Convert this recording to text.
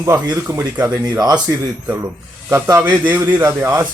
முன்பாக இருக்கும்படிக்கு அதை நீர் ஆசீர்வதித்தருளும். கர்த்தாவே தேவரீர் அதை.